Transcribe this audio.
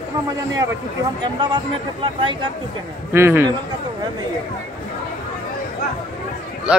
उतना मजा नहीं आ रहा क्योंकि हम अहमदाबाद में थेपला ट्राई कर चुके हैं, लेवल का तो है नहीं है।